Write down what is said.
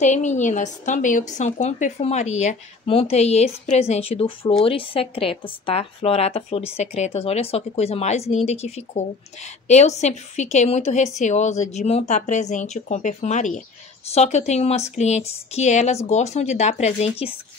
Tem, meninas, também opção com perfumaria. Montei esse presente do Flores Secretas, tá? Florata Flores Secretas. Olha só que coisa mais linda que ficou. Eu sempre fiquei muito receosa de montar presente com perfumaria. Só que eu tenho umas clientes que elas gostam de dar presentes.